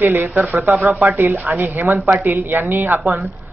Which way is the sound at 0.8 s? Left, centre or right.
Right.